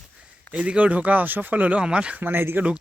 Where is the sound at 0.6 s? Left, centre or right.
Right.